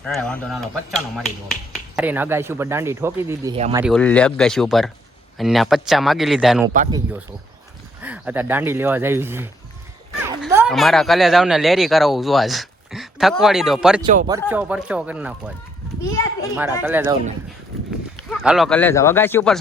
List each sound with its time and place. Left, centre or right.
0.0 s speech: centre
3.8 s speech: centre
8.0 s speech: centre
14.0 s speech: right
14.3 s speech: centre
16.0 s a child's voice: centre
16.8 s speech: centre
18.2 s speech: centre